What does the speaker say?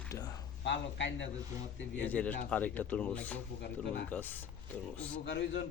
এই যে আরেকটা তরমুজ গাছ, তরমুজ। উপকার।